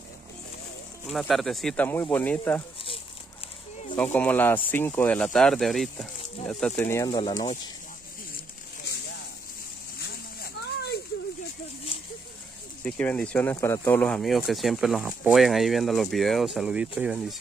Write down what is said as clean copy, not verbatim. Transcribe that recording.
Una tardecita muy bonita. Son como las 5 de la tarde ahorita. Ya está teniendo la noche. Así que bendiciones para todos los amigos que siempre nos apoyan ahí viendo los videos. Saluditos y bendiciones.